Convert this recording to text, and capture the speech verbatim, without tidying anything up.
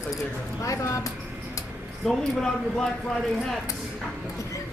Take care. Bye, Bob. Don't leave it out your Black Friday hats.